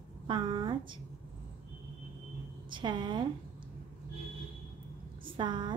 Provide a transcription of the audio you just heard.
5 6 7।